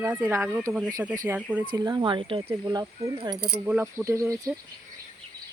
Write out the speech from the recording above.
গাছ, এর আগেও তোমাদের সাথে শেয়ার করেছিলাম। আর এটা হচ্ছে গোলাপ ফুল, আর দেখো গোলাপ ফুটে রয়েছে।